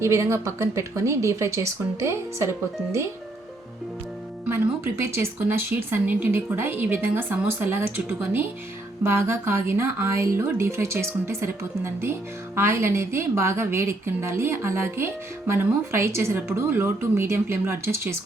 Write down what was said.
ఈ విధంగా పక్కన పెట్టుకొని డీప్ ఫ్రై చేసుకుంటే సరిపోతుంది. మనము ప్రిపేర్ చేసుకున్న షీట్స్ అన్నింటినీ కూడా ఈ విధంగా సమోసాలాగా చుట్టుకొని బాగా కాగిన ఆయిల్లో డీప్ ఫ్రై చేసుకుంటే సరిపోతుందండి. ఆయిల్ అనేది బాగా వేడెక్కి ఉండాలి. అలాగే మనము ఫ్రై చేసేటప్పుడు లో టు మీడియం ఫ్లేమ్లో అడ్జస్ట్ చేసుకుంటే.